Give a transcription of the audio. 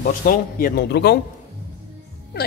Boczną, jedną, drugą. No.